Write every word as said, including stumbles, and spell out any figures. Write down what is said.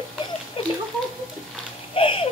No.